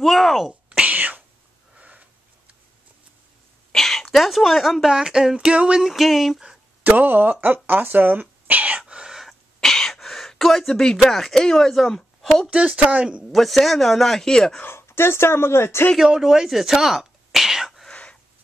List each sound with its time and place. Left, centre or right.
0.0 s a man's voice: centre
0.7 s whispering: right
1.8 s sniff: right
3.7 s speech: centre
5.5 s speech: right
5.8 s a man's voice: centre
6.8 s speech: right
9.3 s cough: centre
9.9 s gasp: centre
11.1 s speech: centre
12.4 s speech: right
13.2 s a man's voice: centre
14.6 s speech: left
16.0 s whispering: centre